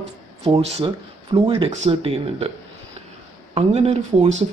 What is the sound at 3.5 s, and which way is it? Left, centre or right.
Speech, right.